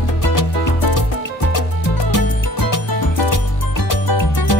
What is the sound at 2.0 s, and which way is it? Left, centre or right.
Music, left.